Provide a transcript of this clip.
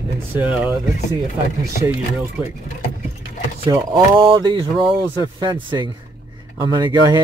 And so let's see if I can show you real quick. So all these rolls of fencing, I'm going to go ahead.